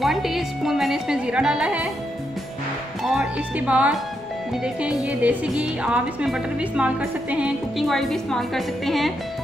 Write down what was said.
1 teaspoon मैंने इसमें ज़ीरा डाला है। और इसके बाद ये देखें, ये देसी घी, आप इसमें बटर भी इस्तेमाल कर सकते हैं, कुकिंग ऑयल भी इस्तेमाल कर सकते हैं।